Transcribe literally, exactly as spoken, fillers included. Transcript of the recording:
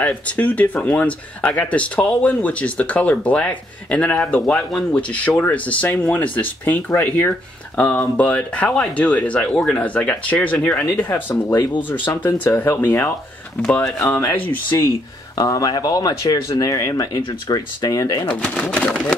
I have two different ones. I got this tall one, which is the color black, and then I have the white one, which is shorter. It's the same one as this pink right here. Um, but how I do it is I organize. I got chairs in here. I need to have some labels or something to help me out. But um, as you see, um, I have all my chairs in there and my entrance grate stand and a, what the heck?